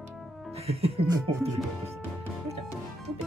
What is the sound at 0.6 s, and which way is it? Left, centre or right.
Music, centre.